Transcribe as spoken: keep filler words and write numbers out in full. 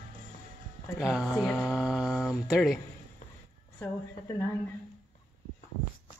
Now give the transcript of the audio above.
I can't see it. Um, thirty. So at the nine.